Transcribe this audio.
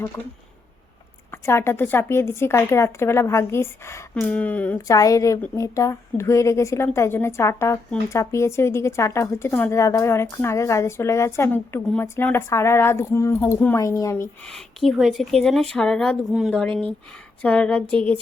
থাকো। চাটা তো চাপিয়ে দিচ্ছি, কালকে রাত্রেবেলা ভাগ্যিস চায়ের এটা ধুয়ে রেখেছিলাম, তাই জন্য চাটা চাপিয়েছি। ওইদিকে চাটা হচ্ছে। তোমাদের দাদাভাই অনেকক্ষণ আগে কাজে চলে গেছে, আমি একটু ঘুমাচ্ছিলাম। ওটা সারা রাত ঘুমাইনি আমি, কি হয়েছে কে জানে, সারা রাত ঘুম ধরেনি, সারা রাত জেগেছি।